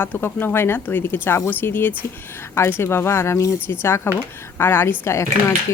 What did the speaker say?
তো কখনো হয় না। তো এদিকে চা বসিয়ে দিয়েছি, আরিসের বাবা আর আমি হচ্ছে চা খাবো। আর আরিসকা এখনও আজকে।